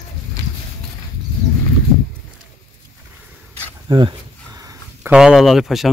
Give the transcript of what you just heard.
Evet. Kavalalı Ali Paşa'nın.